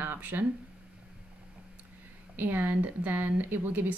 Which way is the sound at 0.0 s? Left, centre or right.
Right.